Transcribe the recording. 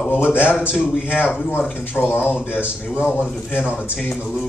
Well, with the attitude we have, we want to control our own destiny. We don't want to depend on a team to lose.